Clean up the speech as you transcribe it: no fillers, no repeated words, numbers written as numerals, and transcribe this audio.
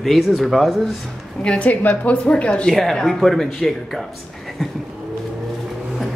Vases or vases? I'm gonna take my post-workout shake now. Yeah, we put them in shaker cups.